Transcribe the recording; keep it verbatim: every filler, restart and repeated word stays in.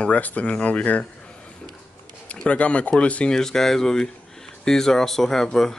Wrestling over here. But I got my quarterly seniors, guys. These are also have a